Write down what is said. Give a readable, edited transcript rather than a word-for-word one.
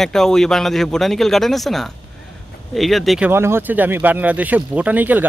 একটা ওই বাংলাদেশে বোটানিক্যাল গার্ডেন আছে না, এইটা দেখে মনে হচ্ছে যে আমি বাংলাদেশে বোটানিক্যাল।